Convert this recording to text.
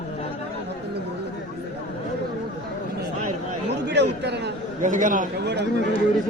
গেছে কেন?